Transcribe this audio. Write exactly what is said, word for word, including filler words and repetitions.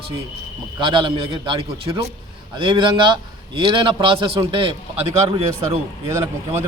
కార్యాలయం మీదకి దాడికి వచ్చిర్రు. అదేవిధంగా ఏదైనా ప్రాసెస్ ఉంటే అధికారులు చేస్తారు. ఏదైనా ముఖ్యమంత్రి.